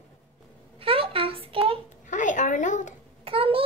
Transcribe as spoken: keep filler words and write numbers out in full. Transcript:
Hi, Oscar. Hi, Arnold. Come